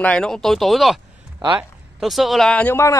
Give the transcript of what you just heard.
Này nó cũng tối tối rồi. Đấy, thực sự là những bác nào.